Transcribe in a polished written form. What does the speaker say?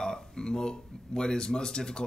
What is most difficult.